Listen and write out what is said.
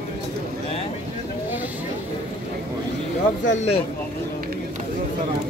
Güzelli.